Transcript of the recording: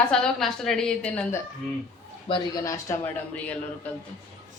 ಸಾದವಾಗ ನಾಷ್ಟ ರೆಡಿ ಐತೆ ನಂದ. ಬರ್ರಿ, ಈಗ ನಾಷ್ಟ ಮಾಡಮ್ರಿ ಎಲ್ಲರೂ ಕಲ್ತು.